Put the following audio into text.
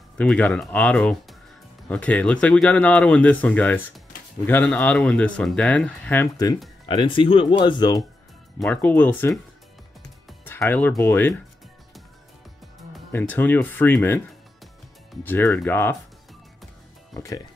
Then we got an auto. Okay, looks like we got an auto in this one, guys. We got an auto in this one. Dan Hampton. I didn't see who it was, though. Marco Wilson. Tyler Boyd. Antonio Freeman. Jared Goff. Okay.